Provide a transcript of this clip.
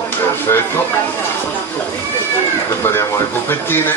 Perfetto. Prepariamo le copettine.